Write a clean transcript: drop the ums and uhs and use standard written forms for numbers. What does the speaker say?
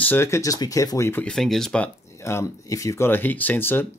Circuit, just be careful where you put your fingers, but if you've got a heat sensor,